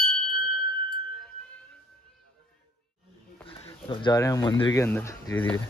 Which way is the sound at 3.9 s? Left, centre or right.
Centre.